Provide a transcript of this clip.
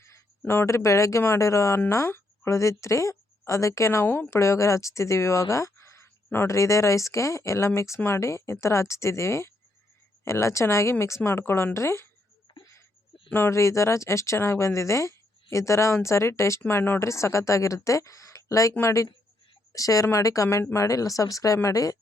ನೋಡಿರಿ, ಬೆಳಗ್ಗೆ ಮಾಡಿರೋ ಅನ್ನ ಉಳ್ದಿತ್ತು ರೀ, ಅದಕ್ಕೆ ನಾವು ಪುಳಿಯೋಗರೆ ಹಚ್ತಿದ್ದೀವಿ ಇವಾಗ. ನೋಡಿರಿ, ಇದೇ ರೈಸ್ಗೆ ಎಲ್ಲ ಮಿಕ್ಸ್ ಮಾಡಿ ಈ ಥರ ಹಚ್ತಿದ್ದೀವಿ. ಎಲ್ಲ ಚೆನ್ನಾಗಿ ಮಿಕ್ಸ್ ಮಾಡ್ಕೊಳ್ಳೋಣ್ರಿ. ನೋಡಿರಿ, ಈ ಥರ ಎಷ್ಟು ಚೆನ್ನಾಗಿ ಬಂದಿದೆ. ಈ ಥರ ಒಂದು ಸಾರಿ ಟೇಸ್ಟ್ ಮಾಡಿ ನೋಡಿರಿ, ಸಖತ್ತಾಗಿರುತ್ತೆ. ಲೈಕ್ ಮಾಡಿ, ಶೇರ್ ಮಾಡಿ, ಕಮೆಂಟ್ ಮಾಡಿ, ಸಬ್ಸ್ಕ್ರೈಬ್ ಮಾಡಿ.